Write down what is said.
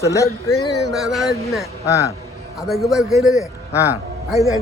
சொல்லு. நாராயண. அதுக்கு பேர் கெடுது.